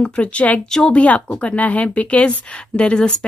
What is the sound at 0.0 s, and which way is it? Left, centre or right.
Speech, left.